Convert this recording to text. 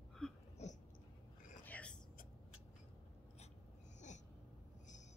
Yes.